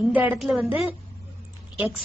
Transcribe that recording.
இந்த இடத்துல வந்து எக்ஸ்.